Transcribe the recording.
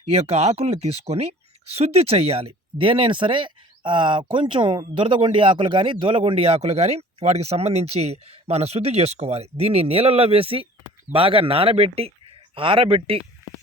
ఈ యొక్క ఆకుల్ని తీసుకొని శుద్ధి చెయ్యాలి. దేనైనా సరే కొంచెం దురదగొండి ఆకులు కానీ దూలగొండి ఆకులు కానీ వాటికి సంబంధించి మనం శుద్ధి చేసుకోవాలి. దీన్ని నీళ్ళల్లో వేసి బాగా నానబెట్టి ఆరబెట్టి.